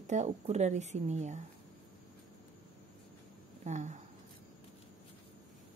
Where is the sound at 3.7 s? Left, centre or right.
Right.